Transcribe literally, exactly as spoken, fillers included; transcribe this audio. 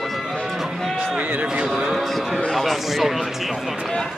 Should we interview Lou? I was so nice.